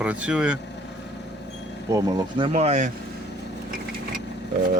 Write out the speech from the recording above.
Працює, помилок немає.